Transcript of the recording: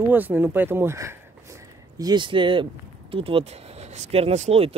Ну, поэтому, если тут вот сквернословить, то